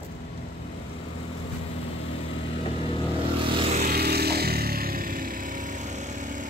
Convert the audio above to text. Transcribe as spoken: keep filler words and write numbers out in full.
(no speech)